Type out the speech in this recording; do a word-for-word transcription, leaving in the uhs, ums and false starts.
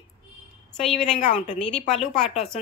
So ఈ విధంగా ఉంటుంది. ఇది పళ్ళు పార్ట్ వస్తుంది.